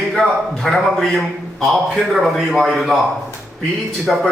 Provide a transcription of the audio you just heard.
ധനമന്ത്രിയും ആഭ്യന്തരമന്ത്രിയുമായിരുന്ന P.